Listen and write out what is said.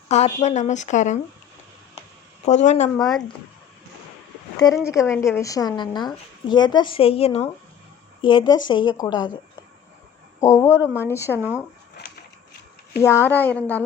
ஆத்ம நமஸ்காரம். பொதுவாக நம்ம தெரிஞ்சுக்க வேண்டிய விஷயம் என்னென்னா, எதை செய்யணும், எதை செய்யக்கூடாது. ஒவ்வொரு மனுஷனும் யாராக இருந்தாலும்.